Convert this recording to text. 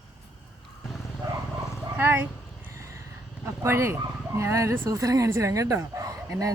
Hi. അപ്പോഴേ ഞാനൊരു സൂത്രം കാണിച്ചു തരാം കേട്ടോ. എന്നാ.